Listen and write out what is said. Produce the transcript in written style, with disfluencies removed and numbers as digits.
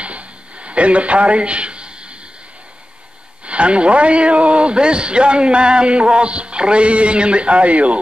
in the parish. And while this young man was praying in the aisle,